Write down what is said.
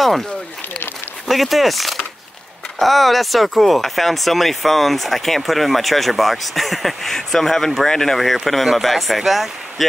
Phone. Look at this. Oh, that's so cool. I found so many phones, I can't put them in my treasure box. So I'm having Brandon over here put them in my backpack. Bag?